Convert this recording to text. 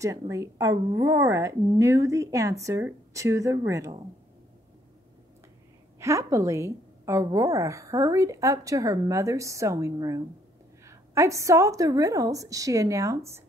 Instantly, Aurora knew the answer to the riddle. Happily, Aurora hurried up to her mother's sewing room. "I've solved the riddles," she announced.